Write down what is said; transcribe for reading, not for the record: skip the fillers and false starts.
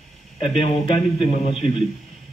Ében, òganizé mwen, mwen suiv li.